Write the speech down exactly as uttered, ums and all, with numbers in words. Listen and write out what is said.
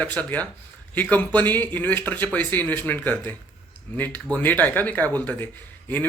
लक्षात घ्या, ही कंपनी इन्व्हेस्टरचे पैसे इन्व्हेस्टमेंट करते. नीट नीट आहे का मी काय बोलतो ते?